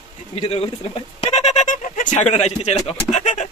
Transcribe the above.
Video তো কইতেছে না ভাই। সাগরের রাইতে চাইলা তো।